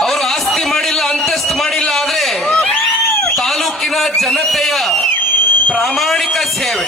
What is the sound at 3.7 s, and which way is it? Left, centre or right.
A man's voice, centre.